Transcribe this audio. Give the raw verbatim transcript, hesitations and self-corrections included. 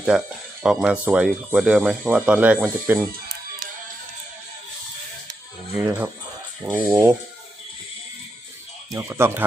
จะออกมาสวยกว่าเดิมไหมเพราะว่าตอนแรกมันจะเป็น อย่างนี้นะครับ โอ้โห เราก็ต้องท